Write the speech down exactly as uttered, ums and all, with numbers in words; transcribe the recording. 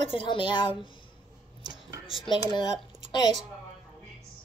To tell me, um, just making it up. Anyways.